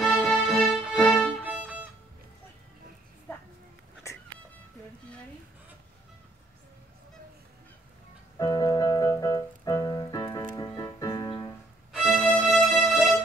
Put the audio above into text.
Stop. Get everything ready?